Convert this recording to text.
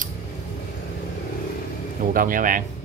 Nuôi công nha các bạn.